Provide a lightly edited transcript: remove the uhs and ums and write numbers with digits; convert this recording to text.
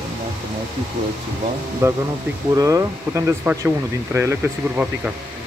Dacă mai picură ceva. Dacă nu picură, putem desface unul dintre ele, că sigur va pica.